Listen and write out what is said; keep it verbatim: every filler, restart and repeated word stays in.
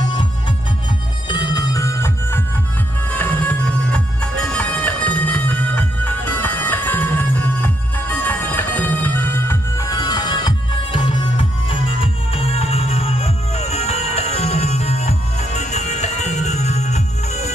(no speech)